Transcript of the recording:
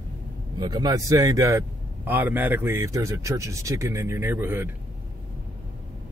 Look, I'm not saying that automatically if there's a Church's Chicken in your neighborhood,